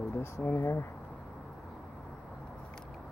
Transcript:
This one here.